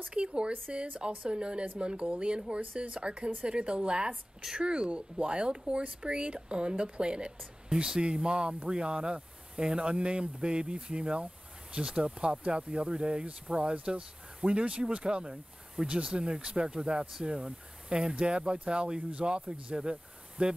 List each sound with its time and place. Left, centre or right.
0.1 s speech: right
2.6 s speech: right
2.9 s speech: right
7.7 s speech: centre
8.0 s speech: right
15.7 s speech: right